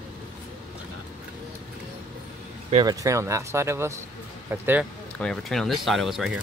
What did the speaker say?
We have a train on that side of us, right there. And we have a train on this side of us right here.